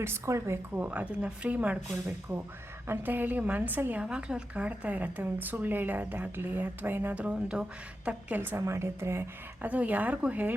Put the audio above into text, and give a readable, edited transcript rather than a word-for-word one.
ಬಿಡಿಸ್ಕೊಳ್ಬೇಕು, ಅದನ್ನು ಫ್ರೀ ಮಾಡ್ಕೊಳ್ಬೇಕು ಅಂತ ಹೇಳಿ ಮನಸ್ಸಲ್ಲಿ ಯಾವಾಗಲೂ ಅದು ಕಾಡ್ತಾ ಇರತ್ತೆ. ಒಂದು ಸುಳ್ಳು ಹೇಳೋದಾಗಲಿ ಅಥವಾ ಏನಾದರೂ ಒಂದು ತಪ್ಪು ಕೆಲಸ ಮಾಡಿದರೆ ಅದು ಯಾರಿಗೂ.